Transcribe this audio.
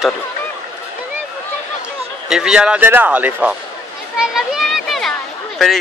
In via laterale fa. La via laterale.